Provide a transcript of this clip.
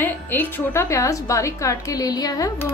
एक छोटा प्याज बारीक काट के ले लिया है, वो।